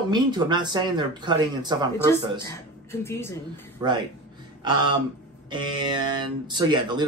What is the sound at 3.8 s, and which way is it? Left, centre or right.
Speech, centre.